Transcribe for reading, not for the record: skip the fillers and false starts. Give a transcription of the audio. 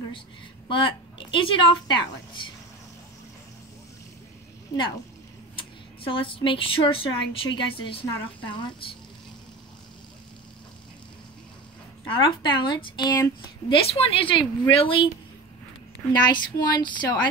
But is it off balance? No. So let's make sure so I can show you guys that it's not off balance. Not off balance. And this one is a really nice one. So I